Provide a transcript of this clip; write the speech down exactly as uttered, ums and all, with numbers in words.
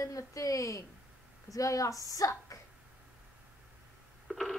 In the thing. 'Cause y'all suck.